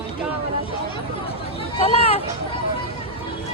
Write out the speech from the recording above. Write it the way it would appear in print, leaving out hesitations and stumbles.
चला.